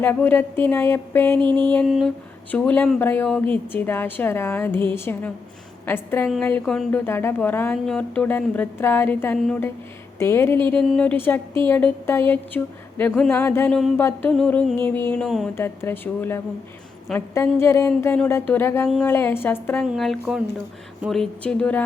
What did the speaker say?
ബലപുരത്തിനയപ്പേനിനിയെന്നു ശൂലം പ്രയോഗിച്ചിദാശരാധീശനും. അസ്ത്രങ്ങൾ കൊണ്ടു തടപൊറാഞ്ഞോർത്തുടൻ വൃത്രാരി തന്നെ തേരിലിരുന്നൊരു ശക്തിയെടുത്തയച്ചു രഘുനാഥനും പത്തു നുറുങ്ങി വീണു തത്ര ശൂലവും. അക്തഞ്ചരേന്ദ്രനുടെ തുരകങ്ങളെ ശസ്ത്രങ്ങൾ കൊണ്ടു മുറിച്ചിതു.